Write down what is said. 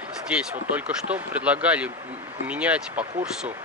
Здесь вот только что предлагали менять по курсу.